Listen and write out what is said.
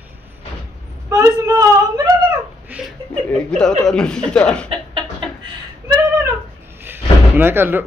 በስመ አብ፣ ምን ሆነህ ነው? ውጣ ውጣ ውጣ። ምን ሆነህ ነው? ምን አውቃለሁ።